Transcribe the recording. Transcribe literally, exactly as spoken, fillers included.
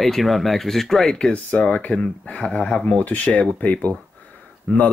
eighteen round mags, which is great 'cause uh, I can ha have more to share with people. Not